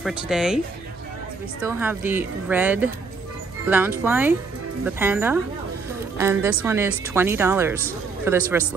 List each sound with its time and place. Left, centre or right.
0.0 s a woman's voice: centre
1.6 s a woman's voice: centre